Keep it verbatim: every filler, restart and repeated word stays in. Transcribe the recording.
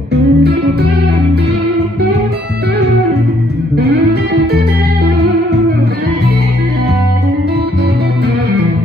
(no speech)